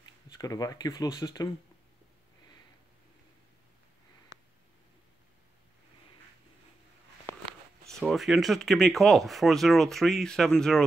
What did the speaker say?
It's got a VacuFlo system. So if you're interested, give me a call, 403-703-0000.